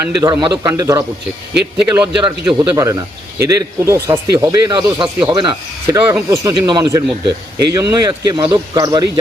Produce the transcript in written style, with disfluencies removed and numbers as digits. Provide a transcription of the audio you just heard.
মাদক কাণ্ডে ধরা পড়ছে। এর থেকে লজ্জার আর কিছু হতে পারে না। এদের কোনো শাস্তি হবে না, আদৌ শাস্তি হবে না, সেটাও এখন প্রশ্নচিহ্ন মানুষের মধ্যে। এই জন্যই আজকে মাদক কারবারি।